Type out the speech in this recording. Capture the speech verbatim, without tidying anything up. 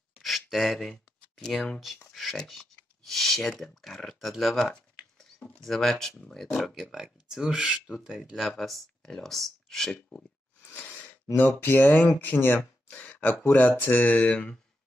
cztery, pięć, sześć, siedem. Karta dla wag. Zobaczmy, moje drogie wagi, cóż tutaj dla Was los szykuje. No pięknie. Akurat y,